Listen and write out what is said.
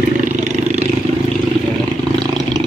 Ayan.